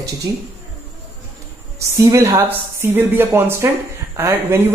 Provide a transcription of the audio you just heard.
Hg. C will be a constant, and when you